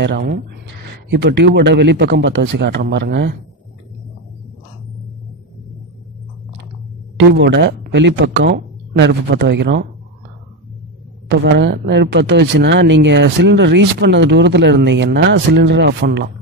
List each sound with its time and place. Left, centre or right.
0.0 s speech: right
7.2 s speech: right
11.2 s speech: right